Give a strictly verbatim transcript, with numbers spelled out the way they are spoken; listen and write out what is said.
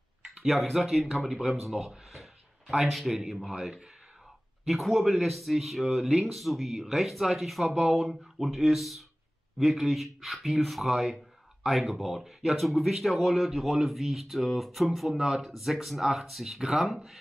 Ja, wie gesagt, hier hinten kann man die Bremse noch einstellen eben halt. Die Kurbel lässt sich äh, links sowie rechtsseitig verbauen und ist wirklich spielfrei eingebaut. Ja, zum Gewicht der Rolle. Die Rolle wiegt äh, fünfhundertsechsundachtzig Gramm.